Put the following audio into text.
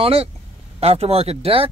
On it, aftermarket deck.